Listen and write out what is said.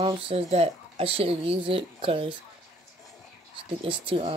Mom says that I shouldn't use it because it's too.